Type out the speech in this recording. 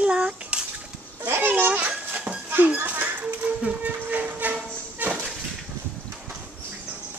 Luck. Để đây nghe nè.